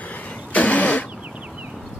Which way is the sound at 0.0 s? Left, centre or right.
Left.